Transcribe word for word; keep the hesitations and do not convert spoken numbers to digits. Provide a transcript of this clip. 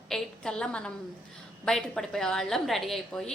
Eight కల్లా మనం బయట పడిపోయే వాళ్ళం రెడీ అయిపోయి.